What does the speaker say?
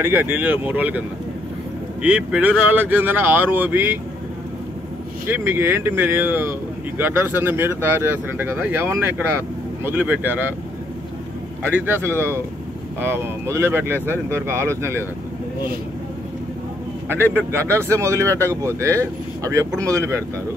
అడిగా ఢిల్లీలో 3 రోజుల కింద, ఈ పిడుగురాళ్ళకు చెందిన ఆర్ఓబికి మీకు ఏంటి, మీరు ఈ గడ్డర్స్ అన్ని మీరు తయారు చేస్తారంట కదా, ఏమన్నా ఇక్కడ మొదలు పెట్టారా అడిగితే అసలు మొదలే పెట్టలేదు సార్, ఇంతవరకు ఆలోచన లేదంట. అంటే మీరు గడ్డర్సే మొదలు పెట్టకపోతే అవి ఎప్పుడు మొదలు పెడతారు?